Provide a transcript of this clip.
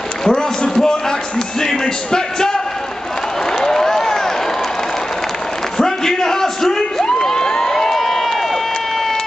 For our support acts this evening, Spectre, Frankie and the Heartstrings.